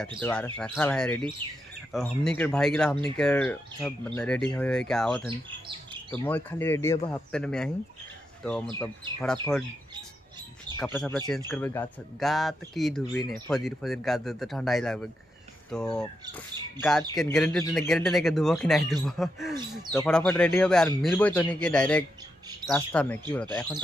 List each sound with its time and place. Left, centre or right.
0.2 s speech: centre
8.7 s speech: centre
10.8 s speech: centre
17.1 s speech: centre